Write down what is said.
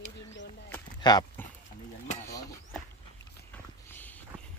ดินโยนได้ ครับ อันนี้ยัง500